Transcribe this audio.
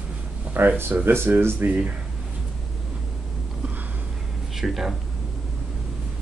Alright, so this is the shoot down.